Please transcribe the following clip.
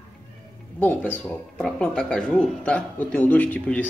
Bom, pessoal, para plantar caju, tá? Eu tenho dois tipos de